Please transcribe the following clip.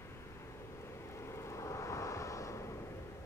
(no speech)